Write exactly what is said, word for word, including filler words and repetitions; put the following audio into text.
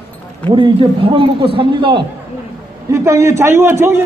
우리 이제 밥 안 먹고 삽니다. 이 땅에 자유와 정의.